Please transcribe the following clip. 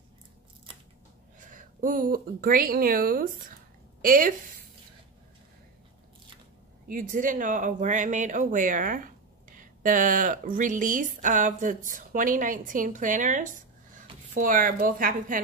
Ooh, great news. If you didn't know or weren't made aware, the release of the 2019 planners for both Happy Planner